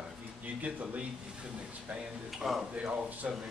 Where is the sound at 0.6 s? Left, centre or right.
Right.